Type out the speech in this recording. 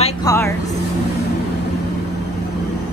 My cars.